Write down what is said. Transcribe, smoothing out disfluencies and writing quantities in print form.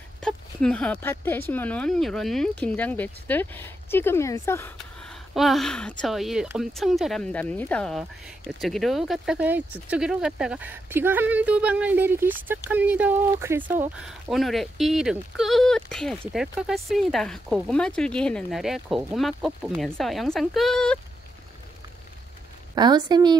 밭에 심어놓은 이런 김장배추들 찍으면서 와, 저 일 엄청 잘한답니다. 이쪽으로 갔다가 저쪽으로 갔다가 비가 한두 방울 내리기 시작합니다. 그래서 오늘의 일은 끝 해야지 될 것 같습니다. 고구마 줄기 해는 날에 고구마 꽃 보면서 영상 끝. 바우새미.